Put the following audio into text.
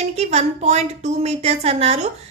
దీనికి 1.2 మీటర్స్ అన్నారు.